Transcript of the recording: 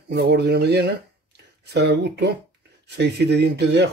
Una gorda y una mediana, sal al gusto, 6-7 dientes de ajo.